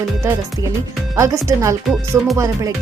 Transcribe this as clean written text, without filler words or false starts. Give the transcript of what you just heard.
ವಲಯದ ರಸ್ತೆಯಲ್ಲಿ ಆಗಸ್ಟ್ 4 ಸೋಮವಾರ ಬೆಳಗ್ಗೆ.